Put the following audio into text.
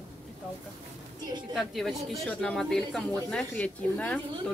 Итак, девочки, еще одна моделька модная, креативная.